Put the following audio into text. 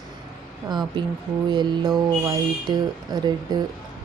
Pink, yellow, white, red.